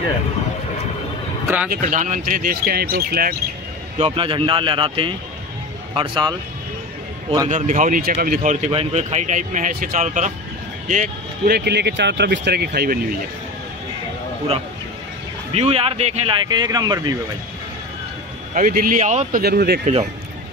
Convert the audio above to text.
क्रांति प्रधानमंत्री देश के यहीं पे फ्लैग जो अपना झंडा लहराते हैं हर साल। और इधर दिखाओ, नीचे का भी दिखाओ ऋतिक भाई इनको, खाई टाइप में है इसके चारों तरफ, ये पूरे किले के चारों तरफ इस तरह की खाई बनी हुई है। पूरा व्यू यार देखने लायक है, एक नंबर व्यू है भाई। अभी दिल्ली आओ तो ज़रूर देख के जाओ।